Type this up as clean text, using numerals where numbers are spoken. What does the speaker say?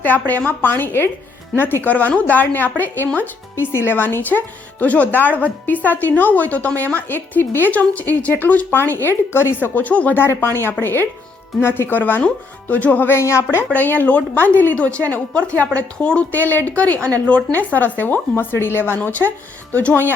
આપણે એમાં પાણી એડ નથી કરવાનું, દાળને આપણે એમ જ પીસી લેવાની છે. તો જો દાળ પીસાતી ન હોય તો તમે એમાં 1થી 2 ચમચી જેટલું જ પાણી એડ કરી શકો છો, વધારે પાણી આપણે એડ નથી કરવાનું. તો જો હવે અહીંયા આપણે અહીંયા લોટ બાંધી લીધો છે અને ઉપરથી આપણે થોડું તેલ એડ કરી અને લોટને સરસ એવો મસળી લેવાનો છે. તો જો અહીંયા.